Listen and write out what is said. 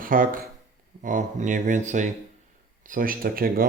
Hak, o mniej więcej coś takiego.